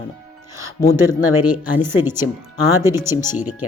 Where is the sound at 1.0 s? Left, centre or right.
Centre.